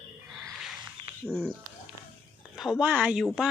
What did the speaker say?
เพราะว่าอยู่บ้